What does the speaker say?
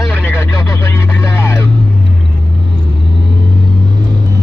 Дело в том, что они не прилегают.